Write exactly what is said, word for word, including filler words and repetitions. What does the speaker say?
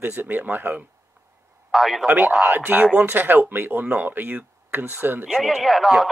Visit me at my home. Oh, you I mean, uh, do you want to help me or not? Are you concerned that you want to... Yeah, yeah, yeah. No, Yeah.